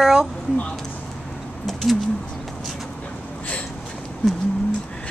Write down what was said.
Girl.